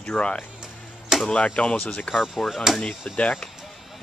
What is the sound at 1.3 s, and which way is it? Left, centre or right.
Speech, left.